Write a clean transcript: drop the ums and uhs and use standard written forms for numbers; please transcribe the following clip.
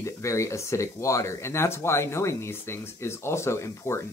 Very acidic water. And that's why knowing these things is also important.